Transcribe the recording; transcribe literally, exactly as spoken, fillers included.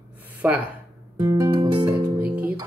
Fá com sétima e quinta.